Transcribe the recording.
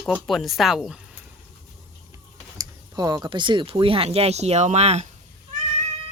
กบป่นเช้า พ่อก็ไปซื้อปุ๋ยฮ้านยายเขียวมา